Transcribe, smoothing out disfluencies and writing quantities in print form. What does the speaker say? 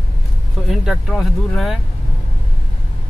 तो इन ट्रैक्टरों से दूर रहें।